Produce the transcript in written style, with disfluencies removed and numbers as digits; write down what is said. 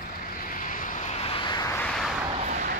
(no speech)